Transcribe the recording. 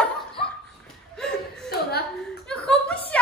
逗他，你好不像。